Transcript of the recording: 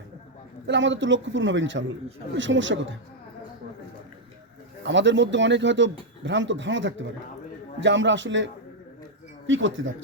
তাহলে আমাদের তো লক্ষ্য পূরণ হবে ইনশাআল্লাহ। সমস্যা কোথায়? আমাদের মধ্যে অনেক হয়তো ভ্রান্ত ধারণা থাকতে পারে যে আমরা আসলে কি করতে যাচ্ছি।